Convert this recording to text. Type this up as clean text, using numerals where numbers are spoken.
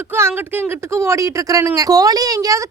அங்கிட்டுக்கு இங்கிட்டுக்கு ஓடிட்டு இருக்கிறேனுங்க. கோழி எங்கேயாவது.